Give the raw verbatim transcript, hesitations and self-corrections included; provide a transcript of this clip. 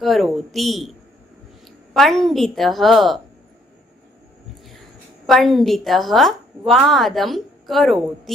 करोति। पण्डितः पण्डितः वादं करोति।